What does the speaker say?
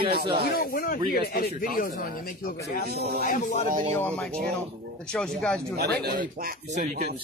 We're not here to edit videos on you, make you look like assholes. I have a lot of video on my channel that shows you guys doing great work. You said you couldn't.